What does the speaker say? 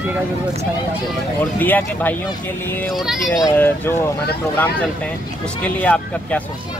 ज़रूर अच्छा लगा आपको। और दिया के भाइयों के लिए और जो हमारे प्रोग्राम चलते हैं उसके लिए आपका क्या सोचना है?